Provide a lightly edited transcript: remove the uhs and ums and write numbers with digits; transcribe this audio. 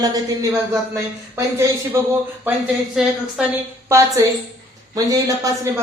काही तीनने भाग जात नाही. 85 बघू. 85 एकक स्थानी 5 आहे, म्हणजे हिला 5ने.